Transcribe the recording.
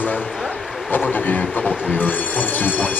Romain Derieux, double clear in 42.